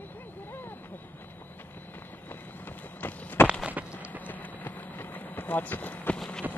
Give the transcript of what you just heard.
Can't get up. Watch.